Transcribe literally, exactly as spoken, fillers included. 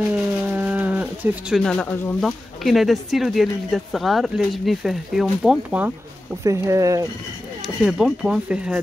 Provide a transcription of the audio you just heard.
آه تيفتشونا على اجوندا. كاين هذا ستيلو ديال الوليدات الصغار اللي عجبني فيه، فيهم bon point وفيه فيه bon point فيه.